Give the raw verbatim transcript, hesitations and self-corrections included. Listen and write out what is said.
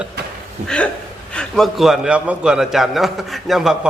มากวนครับมากวนอาจารย์เนาะย่ำพักผ่อน